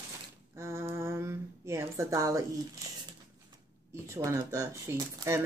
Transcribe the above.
Yeah, it was $1 each one of the sheets. And